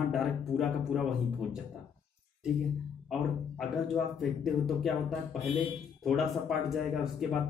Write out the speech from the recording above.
Direct पूरा का पूरा वहीं पहुंच जाता, ठीक है। और अगर जो आप फेंकते हो तो क्या होता है, पहले थोड़ा सा पार्ट जाएगा, उसके बाद।